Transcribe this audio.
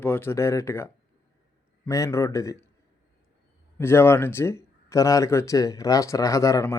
పోవచ్చు డైరెక్ట్గా. Main road ఇది. విజయవాడ నుంచి తెనాలికి వచ్చే రాష్ట్ర రహదారి అన్నమాట.